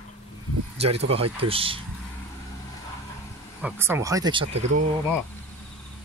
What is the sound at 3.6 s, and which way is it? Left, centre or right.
Speech, centre.